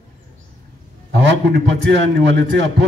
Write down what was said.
Hawakunipatia niwaletea.